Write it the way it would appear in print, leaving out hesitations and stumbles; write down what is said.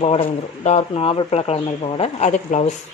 Border வந்துடும். Dark நாவல் பழ colour மாதிரி பார்டர். அதுக்கு ப்ளவுஸ்.